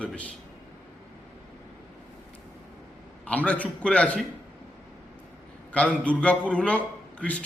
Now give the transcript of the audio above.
বেশি। আমরা চুপ করে আছি, কারণ দুর্গাপুর হলো।